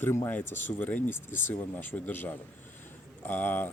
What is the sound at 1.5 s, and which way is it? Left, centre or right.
Speech, left.